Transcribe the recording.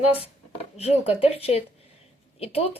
У нас жилка торчить. І тут.